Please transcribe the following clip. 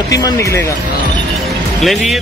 30 मन निकलेगा। ले जी, ये।